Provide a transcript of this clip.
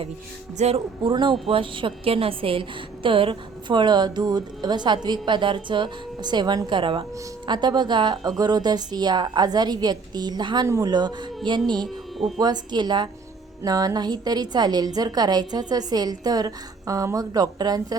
जर पूर्ण उपवास शक्य नसेल तर फळं, दूध व सात्विक पदार्थ सेवन करावा. आता बघा, गरोदर स्त्रिया, आजारी व्यक्ती, लहान मुलं यांनी उपवास केला नाही तरी चालेल. जर करायचाच असेल तर मग डॉक्टरांचा.